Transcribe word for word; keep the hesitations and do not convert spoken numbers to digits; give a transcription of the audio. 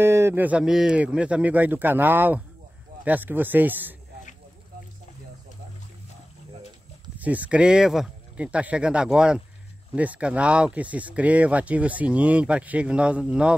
Meus amigos, meus amigos aí do canal, peço que vocês se inscrevam. Quem está chegando agora nesse canal, que se inscreva, ative o sininho para que chegue novos.